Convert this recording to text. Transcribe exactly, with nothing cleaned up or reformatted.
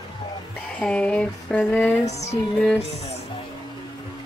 pay for this, you just